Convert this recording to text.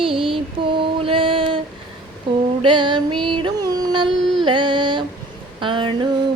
போல புடமிடும் நல்ல அணு.